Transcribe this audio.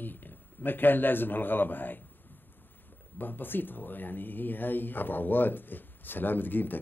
ما كان لازم هالغلبة هاي. بسيطة يعني هي هاي. أبو عواد، سلامة قيمتك.